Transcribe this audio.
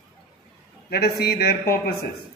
Let us see their purposes.